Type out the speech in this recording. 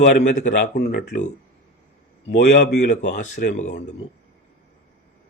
వారి మీదకి రాకుండానట్లు మోయాబీయులకు ఆశ్రయముగా ఉండుము.